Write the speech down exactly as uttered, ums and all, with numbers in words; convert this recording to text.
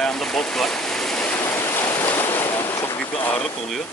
Ayağında bot var. Yani çok büyük bir ağırlık oluyor.